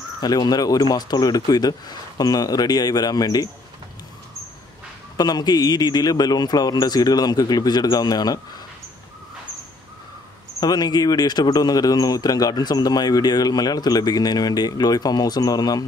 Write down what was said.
അല്ലെങ്കിൽ ഒന്നര ഒരു മാസത്തോളം എടുക്കും ഇത് ഒന്ന് റെഡിയായി വരാൻ വേണ്ടി. അപ്പം നമുക്ക് ഈ രീതിയിൽ ബലൂൺ ഫ്ലവറിന്റെ സീഡുകൾ നമുക്ക് കിളിപ്പിച്ചെടുക്കാവുന്നതാണ്. അപ്പോൾ നിങ്ങൾക്ക് ഈ വീഡിയോ ഇഷ്ടപ്പെട്ടു എന്ന് കരുതുന്നു. ഇത്തരം ഗാർഡൻ സംബന്ധമായ വീഡിയോകൾ മലയാളത്തിൽ ലഭിക്കുന്നതിന് വേണ്ടി glory farm house എന്ന് പറയുന്ന